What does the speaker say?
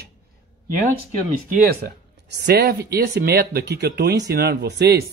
E antes que eu me esqueça, serve esse método aqui que eu estou ensinando vocês,